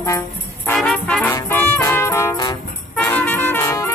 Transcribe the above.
(no speech)